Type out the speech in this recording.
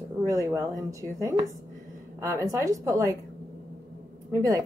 Really well into things. And so I just put like maybe like